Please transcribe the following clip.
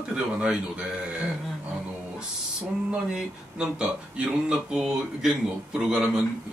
けではないので、そんなになんかいろんなこう言語、プログラム。